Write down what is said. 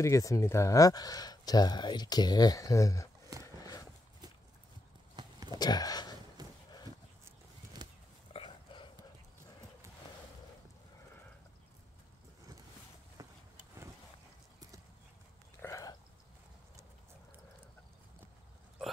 드리겠습니다. 자, 이렇게. 자.